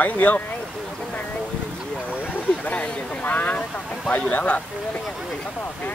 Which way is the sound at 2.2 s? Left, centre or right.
Left.